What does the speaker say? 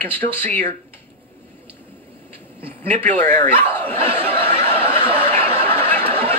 Can still see your nipular area.